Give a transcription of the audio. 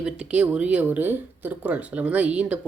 தெய்வத்துக்கே உரிய ஒரு திருக்குறள் சொல்ல ஈன்ற.